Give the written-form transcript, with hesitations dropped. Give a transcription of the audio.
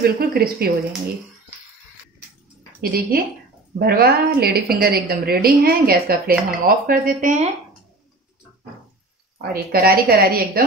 बिल्कुल क्रिस्पी हो जाएंगी। ये देखिए भरवा लेडी फिंगर एकदम रेडी है। गैस का फ्लेम हम ऑफ कर देते हैं और ये करारी करारी एकदम।